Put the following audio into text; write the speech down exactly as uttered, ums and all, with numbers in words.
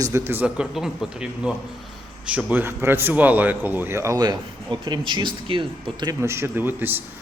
Їздити за кордон, потрібно, щоб працювала екологія. Але окрім чистки, потрібно ще дивитись.